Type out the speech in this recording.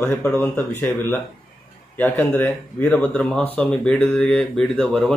ಭಯಪಡುವಂಥ ವಿಷಯವಿಲ್ಲ. ಯಾಕಂದರೆ ವೀರಭದ್ರ ಮಹಾಸ್ವಾಮಿ ಬೇಡಿದರಿಗೆ ಬೇಡಿದ ವರವನ್ನು.